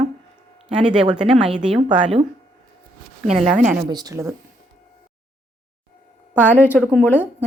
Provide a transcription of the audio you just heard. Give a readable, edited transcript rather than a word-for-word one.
ഞാൻ ഇതേപോലെ തന്നെ മൈദയും പാലും ഇങ്ങനെയെല്ലാം ഞാൻ ഉപയോഗിച്ചിട്ടുള്ളത്. പാലൊഴിച്ച് കൊടുക്കുമ്പോൾ.